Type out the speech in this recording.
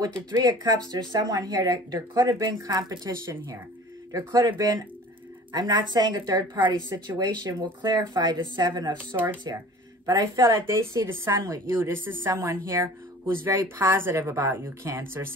With the Three of Cups, there's someone here that there could have been competition here. There could have been, I'm not saying a third party situation. We'll clarify the Seven of Swords here. But I feel that they see the sun with you. This is someone here who's very positive about you, Cancer.